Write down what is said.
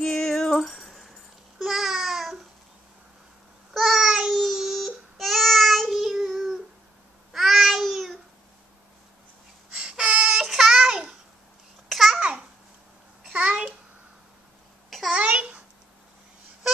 You? Mom. Why are you? Are you? Kai. Kai. Kai. Kai.